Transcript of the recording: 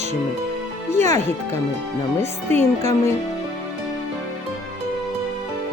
Ягідками, намистинками.